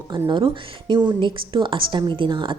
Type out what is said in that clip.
ಅನ್ನೋರು ನೀವು ನೆಕ್ಸ್ಟು ಅಷ್ಟಮಿ ದಿನ.